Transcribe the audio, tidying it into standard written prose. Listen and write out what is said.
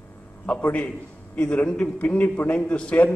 அப்படி இது ரெண்டும் பின்னி பிணைந்து சேர்ந்து.